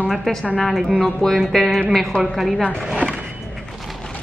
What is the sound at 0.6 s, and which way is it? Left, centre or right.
Speech, centre.